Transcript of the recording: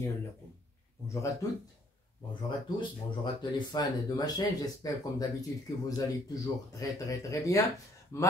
لكم. Bonjour à toutes, bonjour à tous, bonjour à tous les fans de ma chaîne. J'espère comme d'habitude que vous allez toujours très très très bien.